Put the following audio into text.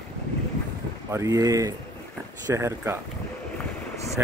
और ये शहर का।